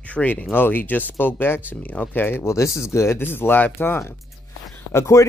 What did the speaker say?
Trading. Oh, he just spoke back to me. Okay, well, this is good. This is live time. According